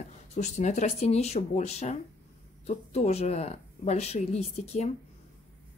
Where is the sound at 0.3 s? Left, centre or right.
Left.